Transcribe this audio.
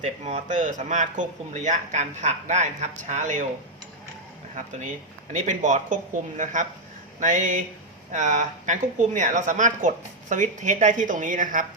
Step motor สามารถควบคุมระยะการผลักได้นะครับ ช้าเร็ว นะครับ ตัวนี้อันนี้เป็นบอร์ดควบคุมนะครับ ใน การควบคุมเนี่ยเราสามารถกดสวิตช์ test ได้ที่ตรงนี้นะครับ